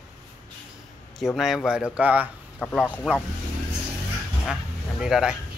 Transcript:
Chiều hôm nay em về được cặp loa khủng long. Em đi ra đây.